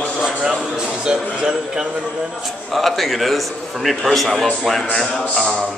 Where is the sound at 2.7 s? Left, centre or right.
Centre.